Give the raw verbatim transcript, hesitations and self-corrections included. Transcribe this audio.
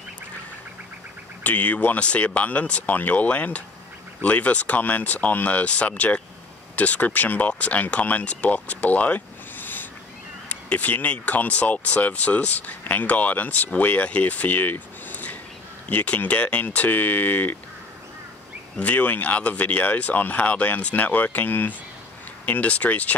Do you want to see abundance on your land? Leave us comments on the subject description box and comments box below. If you need consult services and guidance, we are here for you. You can get into viewing other videos on Hale Downs Networking Industries channel.